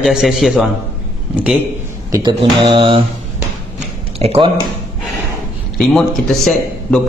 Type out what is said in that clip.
Celsius bang. Okey, kita punya aircon remote kita set.